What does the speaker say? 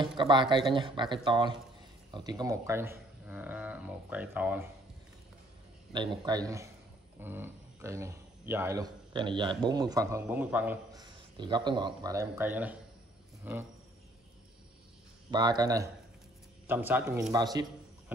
Có ba cây cả nha, ba cây to này. Đầu tiên có một cây này, một cây to này. Đây một cây này. Cây này dài luôn, cây này dài 40 phân, hơn 40 phân luôn, từ gốc tới ngọn. Và đây một cây nữa này. Ba cây này 160.000 bao ship.